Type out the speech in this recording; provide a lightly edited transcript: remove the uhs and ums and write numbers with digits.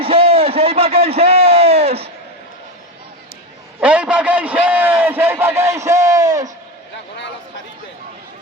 শেষ, এই পাকেই শেষ, এই পাকেই শেষ, এই পাকেই শেষ।